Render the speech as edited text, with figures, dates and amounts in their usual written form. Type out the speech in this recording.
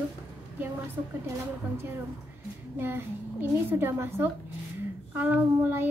Yang masuk ke dalam lubang jarum. Nah, ini sudah masuk. Kalau mulai